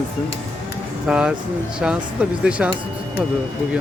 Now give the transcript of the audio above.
Tahsin şansı da bizde şansı tutmadı bugün.